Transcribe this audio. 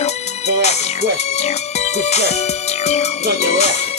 Don't ask a question. Quit stressing. Learn your lesson.